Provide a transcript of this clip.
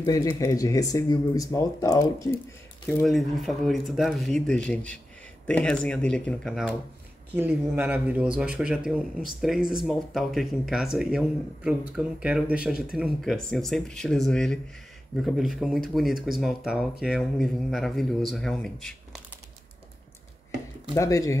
Bed Head, recebi o meu Small Talk, que é o meu leave-in favorito da vida, gente. Tem resenha dele aqui no canal. Que leave-in maravilhoso. Eu acho que eu já tenho uns 3 Small Talk aqui em casa e é um produto que eu não quero deixar de ter nunca. Assim, eu sempre utilizo ele. Meu cabelo fica muito bonito com o Small Talk, é um leave-in maravilhoso, realmente. Da Bed